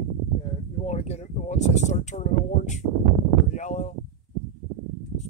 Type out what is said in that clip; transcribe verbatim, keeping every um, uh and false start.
And you want to get it once they start turning orange or yellow.